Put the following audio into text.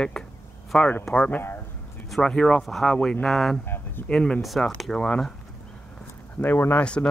Fire Department. It's right here off of Highway 9 in Inman, South Carolina. And they were nice enough.